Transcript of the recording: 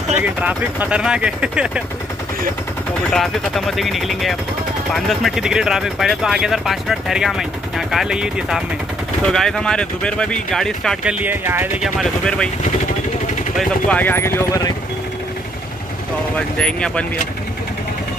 लेकिन ट्रैफिक खतरनाक है। तो अब ट्रैफिक ख़त्म होते कि निकलेंगे। अब 5-10 मिनट की दिख रही ट्रैफिक। पहले तो आगे इधर 5 मिनट ठहर गया मैं, यहाँ कार लगी हुई थी साहब में। तो गाइस हमारे जुबैर भाई भी गाड़ी स्टार्ट कर ली है। यहाँ आए देखिए हमारे जुबैर भाई, भाई सबको आगे आगे लिए ओवर रहे। तो बस जाएंगे अपन भी अब।